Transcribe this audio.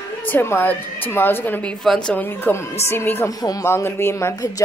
Tomorrow's gonna be fun, so when you come see me come home, I'm gonna be in my pajamas.